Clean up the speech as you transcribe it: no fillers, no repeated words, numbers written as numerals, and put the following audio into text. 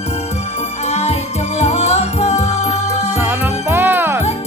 อ้ายจงรอคอย สาวน้องบอส